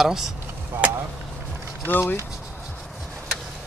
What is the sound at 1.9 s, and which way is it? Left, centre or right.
Speech, left.